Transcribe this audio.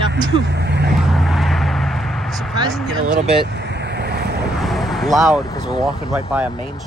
Surprisingly get a little bit loud because we're walking right by a main